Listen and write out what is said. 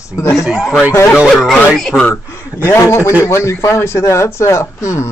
To see Frank Miller write for... Yeah, when you finally say that, that's.